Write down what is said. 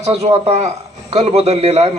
जो आता कल बदललेला आहे.